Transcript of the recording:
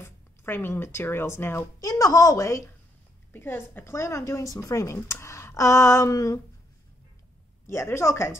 Framing materials now in the hallway because I plan on doing some framing. Yeah, there's all kinds.